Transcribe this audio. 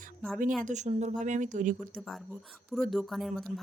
ভাবিনি এত সুন্দরভাবে আমি তৈরি করতে পারবো, পুরো দোকানের মতন।